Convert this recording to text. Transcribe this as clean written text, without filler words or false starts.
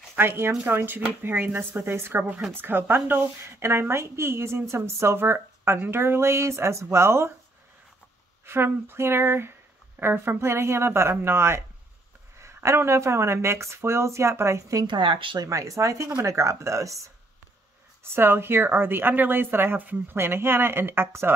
I am going to be pairing this with a Scribble Prints Co. bundle, and I might be using some silver underlays as well from Planner or from Plannahannah, but I don't know if I want to mix foils yet, but I think I actually might. So I think I'm going to grab those. So here are the underlays that I have from Plannahannah and XO.